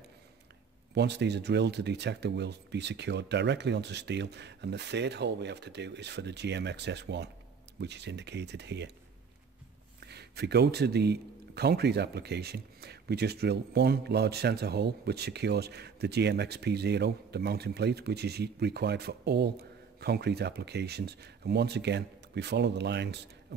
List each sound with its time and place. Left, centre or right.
0.9 s speech: right
10.0 s a man's voice: right